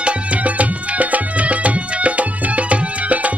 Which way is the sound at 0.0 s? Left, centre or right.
Right.